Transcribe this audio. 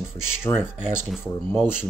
For strength, asking for emotional